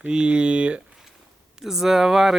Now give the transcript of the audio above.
І заварив.